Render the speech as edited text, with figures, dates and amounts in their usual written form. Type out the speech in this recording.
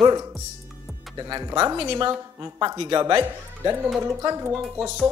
Hz dengan RAM minimal 4 GB dan memerlukan ruang